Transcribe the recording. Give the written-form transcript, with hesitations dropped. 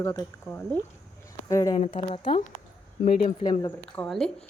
పెట్టుకోవాలి. వేడైన తర్వాత మీడియం ఫ్లేమ్లో పెట్టుకోవాలి.